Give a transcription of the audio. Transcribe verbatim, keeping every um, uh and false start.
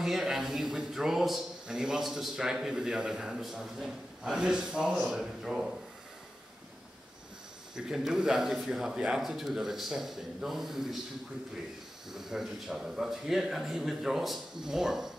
Here and he withdraws and he wants to strike me with the other hand or something. I just follow the withdrawal. You can do that if you have the attitude of accepting. Don't do this too quickly. You will hurt each other. But here, and he withdraws more.